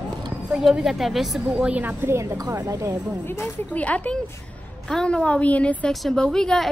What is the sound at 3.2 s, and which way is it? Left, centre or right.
A woman's voice, left.